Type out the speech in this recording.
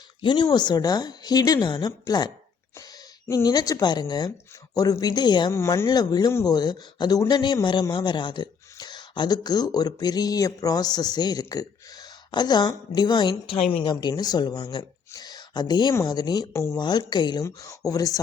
யூனிவர்ஸோட ஹிடனான plan. நீ நினச்சி பாருங்க, ஒரு விதையை மண்ணில் விழும்போது அது உடனே மரமாக வராது. அதுக்கு ஒரு பெரிய ப்ராசஸே இருக்குது. அதுதான் டிவைன் டைமிங் அப்படின்னு சொல்லுவாங்க. அதே மாதிரி உன் வாழ்க்கையிலும் ஒவ்வொரு.